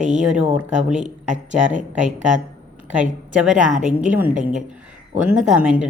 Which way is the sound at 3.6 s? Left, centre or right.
Right.